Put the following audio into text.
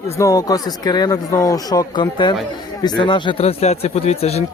І знову Косівський ринок, знову шок-контент. Після нашої трансляції, подивіться, жінки.